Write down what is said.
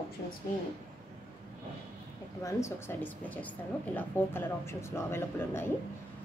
ఆప్షన్స్ని at once ఒకసారి display చేస్తాను. ఇలా 4 కలర్ ఆప్షన్స్లో అవైలబుల్ ఉన్నాయి.